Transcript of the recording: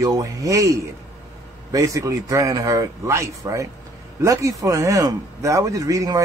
Your head. Basically threatening her life, right? Lucky for him that I was just reading right.